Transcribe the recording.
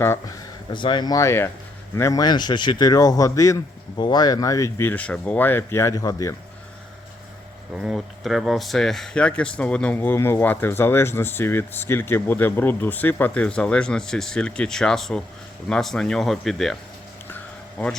Займає не менше 4 годин, буває навіть більше, буває 5 годин. Тому треба все якісно воно вимивати, в залежності від скільки буде бруду сипати, в залежності скільки часу в нас на нього піде. Отже,